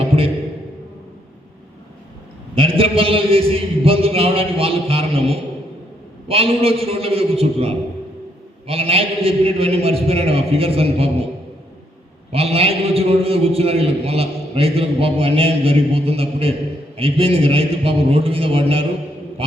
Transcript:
అప్పుడే దరిద్ర పనులు చేసి ఇబ్బందులు రావడానికి వాళ్ళు కారణము. వాళ్ళు కూడా వచ్చి రోడ్ల మీద కూర్చుంటున్నారు. వాళ్ళ నాయకులు చెప్పినటువంటి మర్చిపోయినాడు ఆ ఫిగర్స్ అని పాపం. వాళ్ళ నాయకులు వచ్చి రోడ్డు మీద కూర్చున్నారు. వీళ్ళకి మళ్ళీ రైతులకు పాపం అన్యాయం జరిగిపోతుంది. అప్పుడే అయిపోయింది. రైతులు పాపం రోడ్డు మీద పడినారు.